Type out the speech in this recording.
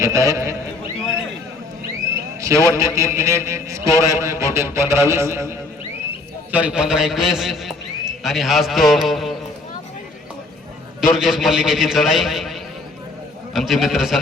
येत आहेत. शेवटचे 3 मिनिट, स्कोर आहे बहुतेक 15-20, सॉरी, 15-21. आणि हाच तो दुर्गेश मल्लिकेची चढाई. आमचे मित्र.